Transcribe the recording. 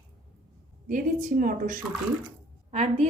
দিয়ে দিচ্ছি মটরশুঁটি আর দিয়ে